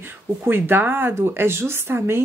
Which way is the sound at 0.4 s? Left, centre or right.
Right.